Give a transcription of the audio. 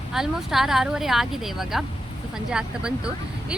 Almost 6, 6:30 ಆಗಿದೆ ಇವಾಗ. So ಸಂಜೆ ಆಗ್ತಾ ಬಂತು.